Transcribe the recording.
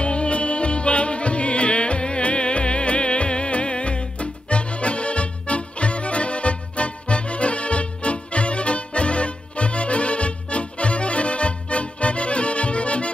Ljubav gnije.